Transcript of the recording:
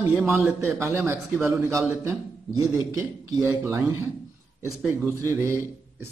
हम ये मान लेते हैं, पहले हम x की वैल्यू निकाल लेते हैं, ये देख के कि यह एक लाइन है, इस पे एक दूसरी रे।